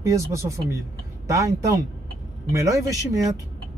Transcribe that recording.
Peso para sua família, tá? Então, o melhor investimento.